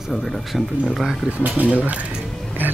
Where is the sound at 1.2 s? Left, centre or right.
Right.